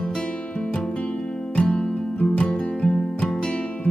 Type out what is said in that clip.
(no speech)